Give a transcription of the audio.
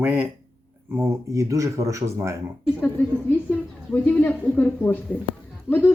Ми, мов, її дуже хорошо знаємо. 38, будівля Укрпошти. Ми дуже